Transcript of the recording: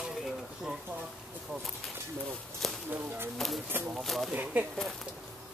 Metal.